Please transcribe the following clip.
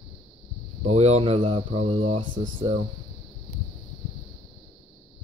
But we all know that I probably lost this though.